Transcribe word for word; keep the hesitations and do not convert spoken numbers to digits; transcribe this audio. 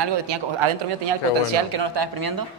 Algo tenía, adentro mío tenía el potencial Qué bueno. que no lo estaba exprimiendo.